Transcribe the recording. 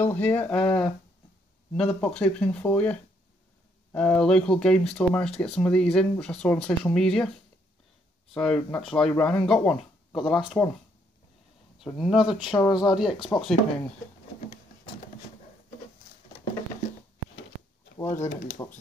Here, another box opening for you. Local game store managed to get some of these in, which I saw on social media. So naturally I ran and got one. Got the last one. So another Charizard EX box opening. Why do they make these boxes?